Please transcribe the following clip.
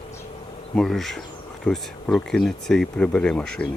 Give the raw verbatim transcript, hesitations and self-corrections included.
Може ж, хтось прокинеться і прибере машини.